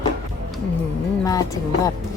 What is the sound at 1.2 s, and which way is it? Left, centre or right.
Speech, centre.